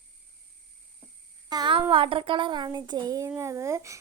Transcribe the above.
ഞാൻ വാട്ടർ കളറാണ് ചെയ്യുന്നത്.